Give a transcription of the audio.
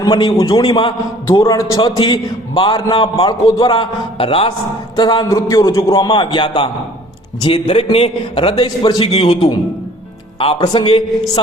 જન્મની ઉજવણીમાં ધોરણ 6 થી 12ના બાળકો દ્વારા રાસ તથા નૃત્યો રજૂ કરવામાં આવ્યા હતા, જે દરેકને હૃદય સ્પર્શી ગયું હતું. આ પ્રસંગે.